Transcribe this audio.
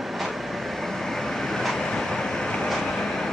(no speech)